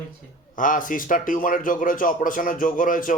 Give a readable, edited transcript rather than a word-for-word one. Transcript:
হ্যাঁ, সিস্টার টিউমারের যোগ রয়েছে, অপারেশনের যোগও রয়েছে।